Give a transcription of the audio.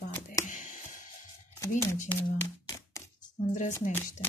Poate. Vine cineva. Îndrăznește.